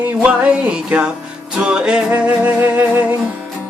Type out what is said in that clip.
ไว้กับตัวเอง